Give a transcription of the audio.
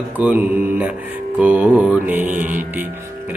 కొన్న కోనేటి.